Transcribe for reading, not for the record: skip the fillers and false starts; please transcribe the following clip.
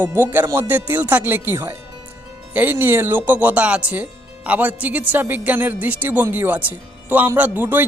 বুকের মধ্যে তিল থাকলে কি হয়, এই নিয়ে লোককথা আছে, আবার চিকিৎসা বিজ্ঞানের দৃষ্টিভঙ্গিও আছে। তো আমরা দুটোই।